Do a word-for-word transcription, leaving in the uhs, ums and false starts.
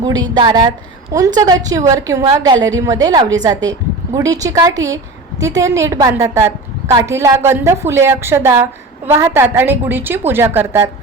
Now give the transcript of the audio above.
गुढी दारात उंच गच्चीवर किंवा गॅलरीमध्ये लावली जाते. गुढीची काठी तिथे नीट बांधतात. काठीला गंध, फुले, अक्षदा वाहतात आणि गुढीची पूजा करतात.